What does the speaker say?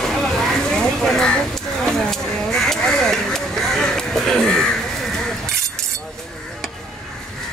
1200 கொடுத்துருக்காங்க. எவ்வளோ?